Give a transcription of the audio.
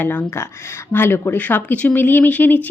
লঙ্কা। ভালো করে সব কিছু মিলিয়ে মিশিয়ে নিচ্ছি।